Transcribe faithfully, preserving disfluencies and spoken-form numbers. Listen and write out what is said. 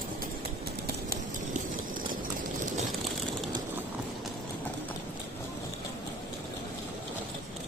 (no speech)